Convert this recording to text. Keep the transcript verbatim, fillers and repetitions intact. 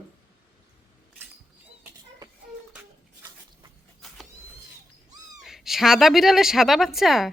সাদা বিড়ালের সাদা বাচ্চা।